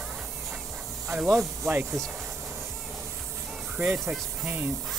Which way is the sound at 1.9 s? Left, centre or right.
Centre.